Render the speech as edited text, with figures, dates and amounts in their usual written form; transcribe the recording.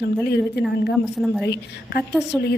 முதல் 24ஆம் வசனம் வரை. கர்த்தர் சொல்லுகிற.